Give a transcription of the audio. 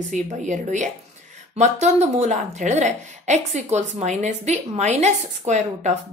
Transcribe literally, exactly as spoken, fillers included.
C by ಎರಡು A. ಮತ್ತೊಂದು ಮೂಲ ಅಂತ ಹೇಳಿದ್ರೆ x equals minus b minus square root of.